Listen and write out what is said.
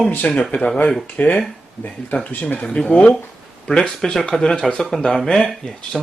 미션 옆에다가 이렇게 네, 일단 두시면 됩니다. 그리고 블랙 스페셜 카드는 잘 섞은 다음에 지정.